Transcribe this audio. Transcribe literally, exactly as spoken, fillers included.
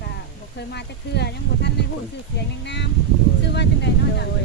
ก็บ่เคยมาจักเทื่อยังบ่ทันได้ฮู้ชื่อเสียงเรียงนามชื่อว่าจังใดเนาะจ้ะ โดย